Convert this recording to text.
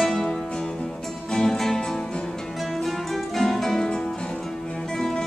(no speech)